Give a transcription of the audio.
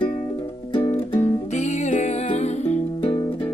Dire.